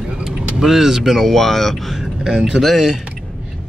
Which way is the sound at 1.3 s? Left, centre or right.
Centre.